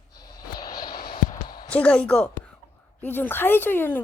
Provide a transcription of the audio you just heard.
제가 이거 요즘 카이저.